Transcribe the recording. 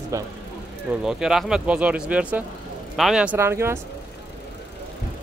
Bank. Bo'ldi, aka, rahmat, bozoringiz bersa. Mana ham sizlarniki emas?